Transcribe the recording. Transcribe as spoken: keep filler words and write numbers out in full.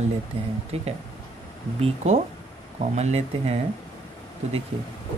लेते हैं, ठीक है, बी को कॉमन लेते हैं। तो देखिए।